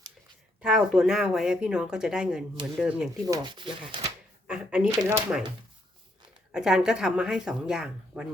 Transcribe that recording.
ถ้าเอาตัวหน้าไว้พี่น้องก็จะได้เงินเหมือนเดิมอย่างที่บอกนะคะ อ่ะอันนี้เป็นรอบใหม่ อาจารย์ก็ทำมาให้สองอย่างวัน